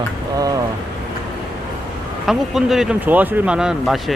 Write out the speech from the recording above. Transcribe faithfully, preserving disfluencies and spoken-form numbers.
어, 한국 분들이 좀 좋아하실 만한 맛이에요.